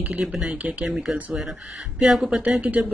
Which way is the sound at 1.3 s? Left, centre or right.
Centre.